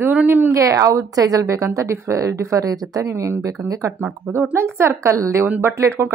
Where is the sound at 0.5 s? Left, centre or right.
Right.